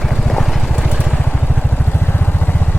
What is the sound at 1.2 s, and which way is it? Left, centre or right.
Vehicle, left.